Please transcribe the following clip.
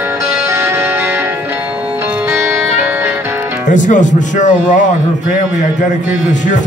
This goes for Cheryl Raw and her family. I dedicated this year.